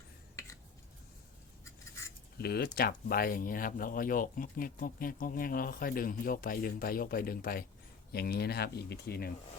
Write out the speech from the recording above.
หรือจับใบอย่างนี้นะครับ แล้วก็โยกงอกแงกงอกแงกงอกแงกแล้วก็ค่อยดึงโยกไปดึงไปโยกไปดึงไปอย่างนี้นะครับ อีกวิธีหนึ่ง